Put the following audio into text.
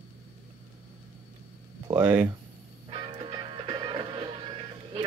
Play.